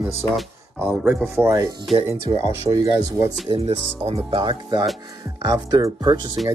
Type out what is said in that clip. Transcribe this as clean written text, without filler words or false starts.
This up. Right before I get into it, I'll show you guys what's in this on the back that after purchasing, I